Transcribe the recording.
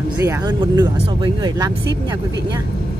Rẻ hơn một nửa so với người Lam Ship nha quý vị nhá.